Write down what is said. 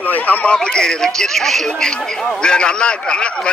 Like, I'm obligated to get you shit. Then I'm not.